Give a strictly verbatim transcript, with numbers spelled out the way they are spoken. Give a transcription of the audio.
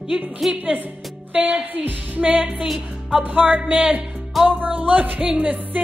You can keep this fancy schmancy apartment overlooking the city.